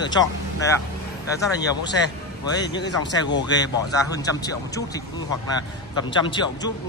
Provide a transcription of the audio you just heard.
Lựa chọn đây ạ. Đây, rất là nhiều mẫu xe với những cái dòng xe gồ ghề bỏ ra hơn 100 triệu một chút thì cũng, hoặc là tầm 100 triệu một chút.